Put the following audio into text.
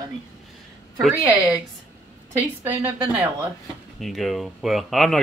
Funny. 3 eggs, teaspoon of vanilla. You go, well, I'm not.